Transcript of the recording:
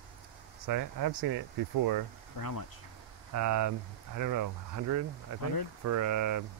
So I have seen it before. For how much? I don't know, 100, I think, 100? For a